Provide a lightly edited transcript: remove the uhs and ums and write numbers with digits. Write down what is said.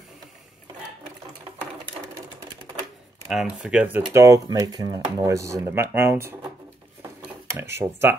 And forgive the dog making noises in the background. Make sure that